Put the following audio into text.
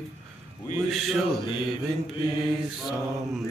We shall live in peace someday.